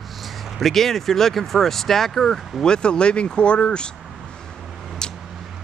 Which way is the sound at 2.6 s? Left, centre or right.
Left.